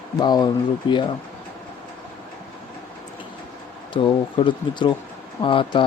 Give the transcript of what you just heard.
52 રૂપિયા. તો ખેડૂત મિત્રો, આ હતા.